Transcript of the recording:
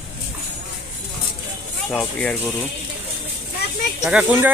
সব ইয়ার গরু। কাকা, কোন জায়গা?